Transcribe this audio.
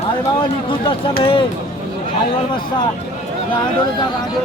আরে বাবা, নিখুঁত বাচ্চা রে, সাইওয়াল বাচ্চা।